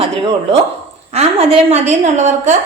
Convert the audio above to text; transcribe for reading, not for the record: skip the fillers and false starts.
മധുരമേ ഉള്ളൂ. ആ മധുരം മതി എന്നുള്ളവർക്ക്.